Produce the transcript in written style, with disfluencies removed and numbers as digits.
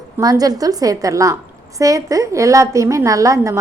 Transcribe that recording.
மஞ்சள் தூள் சேர்த்துடலாம். சேர்த்து எல்லாத்தையுமே நல்லா இந்த